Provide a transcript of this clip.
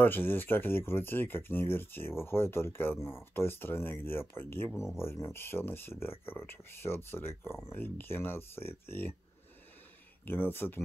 Короче, здесь как ни крути, как ни верти, выходит только одно. В той стране, где я погибну, возьмет все на себя, короче, все целиком. И геноцид, и геноцид.